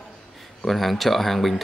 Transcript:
Còn hàng chợ, hàng bình.